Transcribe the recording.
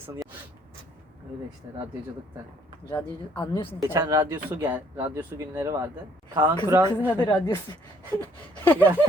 Öyle işte radyoculukta. Radyocu anlıyorsun. Geçen radyosu günleri vardı. Kaan Kural Kızın adı radyosu.